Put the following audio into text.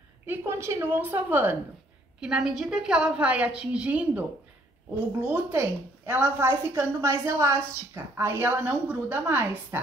E continuam sovando, que na medida que ela vai atingindo o glúten, ela vai ficando mais elástica, aí ela não gruda mais, tá?